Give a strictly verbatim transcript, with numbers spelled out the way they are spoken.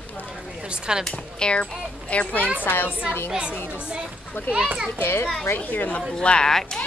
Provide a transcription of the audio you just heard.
There's kind of air airplane style seating, so you just look at your ticket right here in the black.